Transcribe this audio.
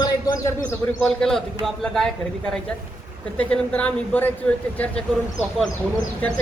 मला एक 2-4 दिवसापूर्वी कॉल केला होता की बा आपला गाय खरेदी करायच्या. तर त्याच्यानंतर आम्ही बऱ्याच वेळ ते चर्चा करून कॉल फोनवरती चर्चा.